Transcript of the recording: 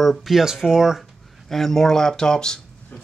PS4 and more laptops.